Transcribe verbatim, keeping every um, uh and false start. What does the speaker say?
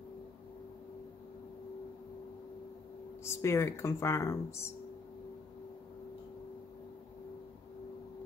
Spirit confirms.